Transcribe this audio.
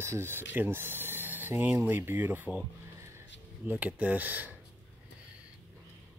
This is insanely beautiful. Look at this.